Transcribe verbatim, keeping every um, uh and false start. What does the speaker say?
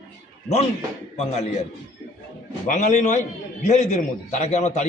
নন বাঙালি আর কি, বাঙালি নয়, বিহারিদের মধ্যে, তারাকে আমরা তাড়িয়ে।